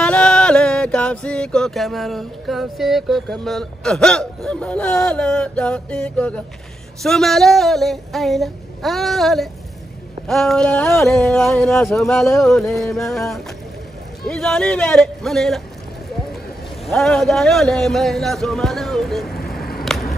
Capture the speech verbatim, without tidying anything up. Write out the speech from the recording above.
Somalole, Kapsiko Kamaro, Kapsiko Kamaro, Somalole, Kapsiko Somalole, Aina, Ale, Ale, Ale, Aina, Somalole, Ma. Izali Bere, Manila. Agayole, Maila, Somalole.